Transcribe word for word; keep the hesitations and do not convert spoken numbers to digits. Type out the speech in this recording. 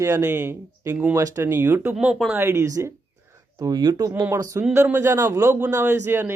અને ટીંગુ માસ્ટરની યુટ્યુબમાં પણ આઈડી છે, તો યુટ્યુબમાં પણ સુંદર મજાના વ્લોગ બનાવે છે અને.